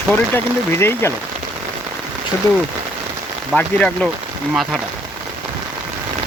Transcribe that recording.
শরীরটা কিন্তু ভিজেই গেল, শুধু বাকি রাখলো মাথাটা।